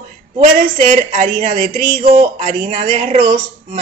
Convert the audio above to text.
Puede ser harina de trigo, harina de arroz,